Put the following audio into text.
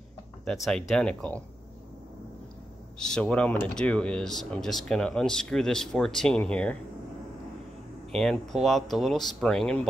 That's identical. So what I'm going to do is I'm just going to unscrew this 14 here and pull out the little spring and